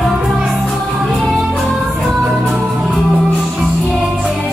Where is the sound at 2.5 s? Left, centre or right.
Centre.